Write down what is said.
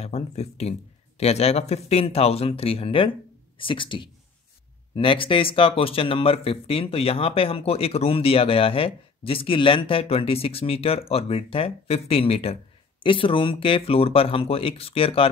11 15, तो यह जाएगा 15,360। नेक्स्ट है इसका क्वेश्चन नंबर 15। तो यहाँ पे हमको एक रूम दिया गया है जिसकी लेंथ है 26 मीटर और विड्थ है 15 मीटर। इस रूम के फ्लोर पर हमको एक स्क्वायर।